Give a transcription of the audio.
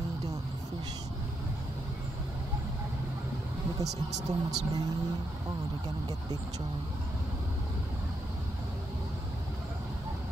The fish because it's too much big. Oh, they're gonna get picture.